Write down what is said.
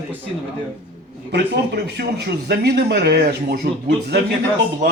Постійно веде. При тому, при всьому, що заміни мереж можуть бути, Ну, тут заміни обладнання.